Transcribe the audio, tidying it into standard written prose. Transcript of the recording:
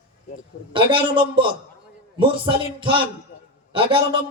11 নম্বর মুরসালিন খান, 11 নম্বর।